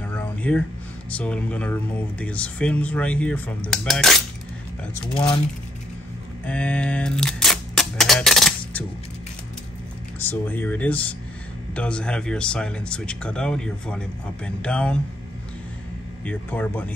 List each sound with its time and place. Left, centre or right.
0.1 s a sound: centre
1.1 s speech: centre
4.9 s speech: centre
6.4 s camera: centre
10.1 s speech: centre
16.3 s speech: centre